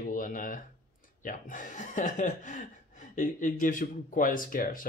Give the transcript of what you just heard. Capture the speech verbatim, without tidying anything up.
And uh, yeah, it, it gives you quite a scare. So.